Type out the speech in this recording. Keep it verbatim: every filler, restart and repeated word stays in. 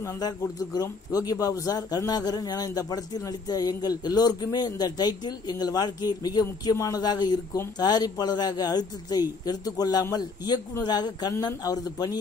நன்றாக கொடுத்திருக்கிறோம். யோகி பாபு சார், கருணாகரன் என இந்த படத்தில் நடித்த எங்கள் எல்லோருக்குமே இந்த டைட்டில் எங்கள் வாழ்க்கையில் மிக முக்கியமானதாக இருக்கும். தயாரிப்பாளராக அழுத்தத்தை எடுத்துக்கொள்ளாமல் இயக்குநராக கண்ணன் அவரது பணியை.